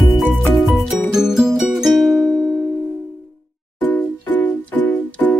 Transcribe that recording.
(no speech)